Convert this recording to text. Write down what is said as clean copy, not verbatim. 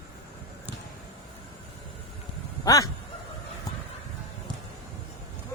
Ah.